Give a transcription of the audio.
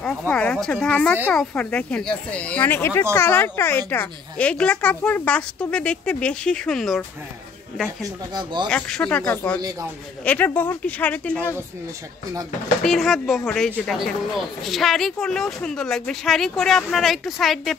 Offer, আচ্ছা ধামাকা offer দেখেন, মানে এটার কালারটা, এটা এগুলা কাপড় বাস্তবে দেখতে বেশি সুন্দর। দেখেন 100 টাকা গজ। এটার বহর কি 3.5 হাত? 3 হাত বহর। এই যে দেখেন, শাড়ি করলেও সুন্দর লাগবে। শাড়ি করে আপনারা একটু সাইড দিয়ে।